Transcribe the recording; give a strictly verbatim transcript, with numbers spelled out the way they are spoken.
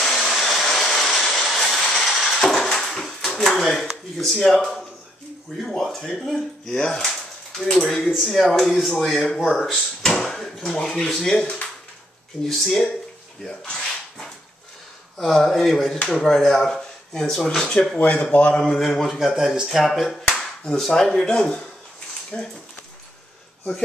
Anyway, you can see how, were you what, taping it? Yeah. Anyway, you can see how easily it works. Come on, can you see it? Can you see it? Yeah. Uh, anyway, it just comes right out. And so just chip away the bottom, and then once you got that, just tap it on the side and you're done. Okay. Okay.